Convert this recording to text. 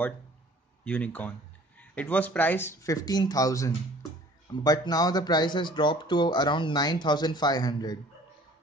Unicorn. It was priced 15,000, but now the price has dropped to around 9,500.